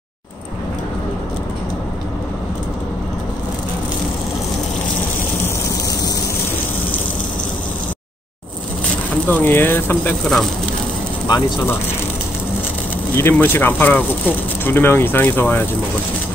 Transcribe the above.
한 덩이에 300g 12,000원. 1인분씩 안 팔아갖고 꼭 2명 이상이서 와야지 먹을 수 있어.